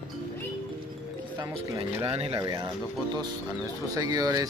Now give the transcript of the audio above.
Aquí estamos con la señora Ángela, dando fotos a nuestros seguidores.